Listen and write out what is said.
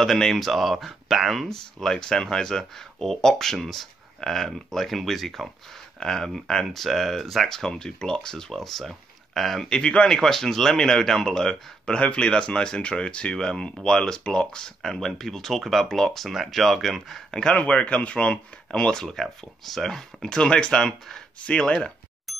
Other names are bands, like Sennheiser, or options, like in Wisycom. And Zaxcom do blocks as well. So if you've got any questions, let me know down below. But hopefully that's a nice intro to wireless blocks and when people talk about blocks and that jargon and kind of where it comes from and what to look out for. So until next time, see you later.